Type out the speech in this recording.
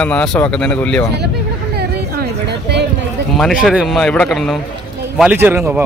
നാശമാക്കുന്നതിന് തുല്യമാണ്. മനുഷ്യർ ഇവിടെ കിടന്നും വലിച്ചെറിയുന്ന സ്വഭാവം.